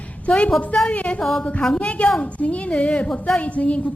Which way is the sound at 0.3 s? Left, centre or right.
Left.